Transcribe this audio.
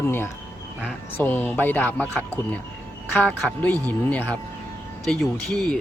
เนี่ยนะฮะส่งใบดาบมาขัดขุ่นเนี่ยค่าขัดด้วยหินเนี่ยครับ จะอยู่ที่